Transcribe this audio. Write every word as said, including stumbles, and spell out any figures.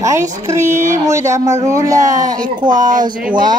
Ice cream with Amarula equals wow.